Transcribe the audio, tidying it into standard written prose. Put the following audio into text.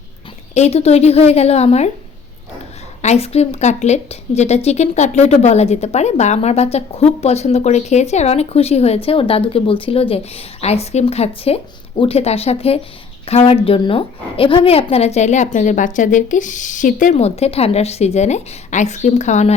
এই তো তৈরি হয়ে গেল আমার ice cream cutlet, যেটা চিকেন কাটলেটও বলা যেতে পারে, বা আমার বাচ্চা খুব পছন্দ করে খেয়েছে আর অনেক খুশি হয়েছে। ওর দাদুকে বলছিল যে আইসক্রিম খাচ্ছে, উঠে তার সাথে খাওয়ার জন্য। এভাবে আপনারা চাইলে আপনাদের বাচ্চাদেরকে শীতের মধ্যে ঠান্ডার সিজনে আইসক্রিম খাওয়ানো।